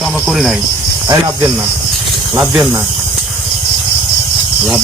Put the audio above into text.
আমরা করি নাই। এই লাভ দেন না, লাভ দেন না, লাভ।